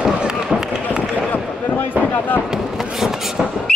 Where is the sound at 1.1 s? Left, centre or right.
Left.